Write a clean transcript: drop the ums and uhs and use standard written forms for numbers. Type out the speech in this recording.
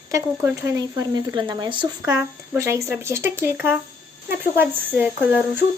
Tak w ukończonej formie wygląda moja sówka. Można ich zrobić jeszcze kilka, na przykład z koloru żółtego.